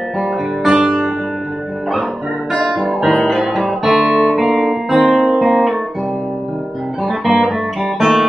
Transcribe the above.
(no speech)